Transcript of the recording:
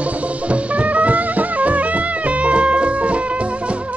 (no speech)